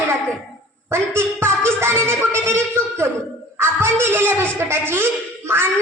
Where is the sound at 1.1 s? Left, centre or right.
Right.